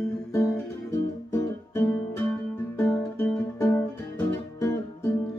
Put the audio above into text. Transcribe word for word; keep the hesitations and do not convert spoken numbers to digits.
(no speech)